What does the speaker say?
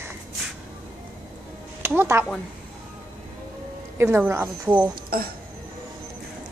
I want that one. Even though we don't have a pool.